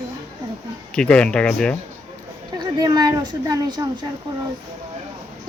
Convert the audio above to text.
এরকম। কি করেন টাকা দিয়ে? টাকা দিয়ে মায়ের ওষুধ আনি, সংসার খরচ।